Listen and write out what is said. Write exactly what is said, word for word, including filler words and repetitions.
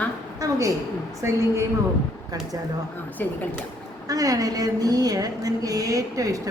നമുക്കേ spelling game കളിച്ചാലോ? ആ, ശരി, കളിക്കാം. അങ്ങനെയാണെങ്കിൽ നീ നിനക്ക് ഏറ്റവും ഇഷ്ടം.